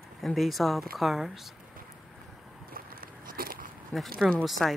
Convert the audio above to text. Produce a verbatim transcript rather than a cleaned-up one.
And these are all the cars. And the funeral site.